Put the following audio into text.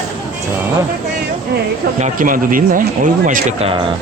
자, 야끼만두도 있네. 어이구, 맛있겠다.